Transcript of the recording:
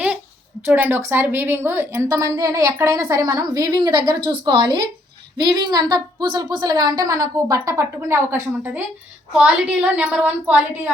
చూడండి ఒకసారి వీవింగ్. ఎంతమంది అయినా ఎక్కడైనా సరే మనం వీవింగ్ దగ్గర చూసుకోవాలి. వీవింగ్ అంతా పూసలు పూసలుగా అంటే మనకు బట్ట పట్టుకునే అవకాశం ఉంటుంది. క్వాలిటీలో నెంబర్ 1 క్వాలిటీ.